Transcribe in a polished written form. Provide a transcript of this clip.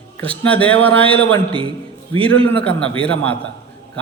కృష్ణదేవరాయల వంటి వీరులను కన్న వీరమాత.